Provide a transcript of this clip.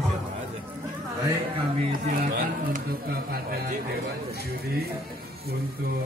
Baik, kami silakan untuk kepada Dewan Juri untuk.